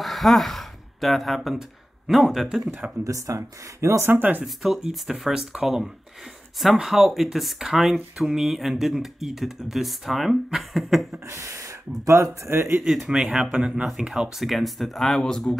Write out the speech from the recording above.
That happened. No, that didn't happen this time. You know, sometimes it still eats the first column. Somehow it is kind to me and didn't eat it this time. But it may happen and nothing helps against it. I was Googling.